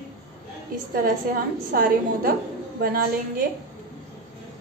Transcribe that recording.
इस तरह से हम सारे मोदक बना लेंगे।